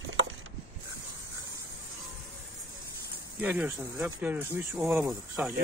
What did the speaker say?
Diğer yarısını da yap, diğer yarısını hiç ovalamadık. Sadece.